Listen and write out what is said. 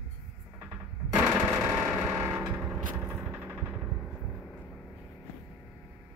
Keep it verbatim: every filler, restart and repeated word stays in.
(no speech)